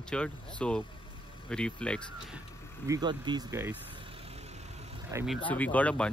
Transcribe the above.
So reflex. We got these guys. I mean, so we got a bunch.